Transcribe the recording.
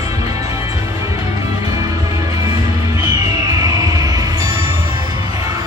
(no speech)